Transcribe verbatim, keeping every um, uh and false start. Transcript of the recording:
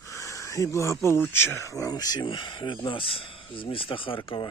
І благополуччя вам всім від нас з міста Харкова.